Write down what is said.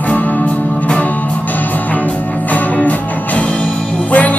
When